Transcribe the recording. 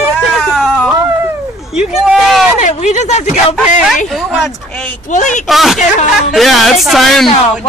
Wow. You can stay in it. We just have to go pay. Who wants cake? We'll eat cake at home. Yeah, it's time.